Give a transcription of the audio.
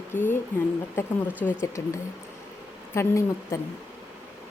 ഞാൻ വത്തക്ക മുറിച്ച് വെച്ചിട്ടുണ്ട്. തണ്ണിമത്തൻ.